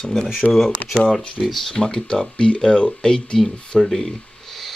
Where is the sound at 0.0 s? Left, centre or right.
Centre.